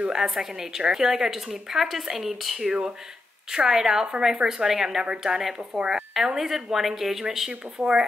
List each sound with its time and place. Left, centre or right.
0.1 s a woman's voice: centre
6.1 s a woman's voice: centre